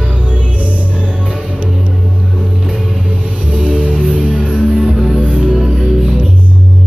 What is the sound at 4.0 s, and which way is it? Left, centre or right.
Music, right.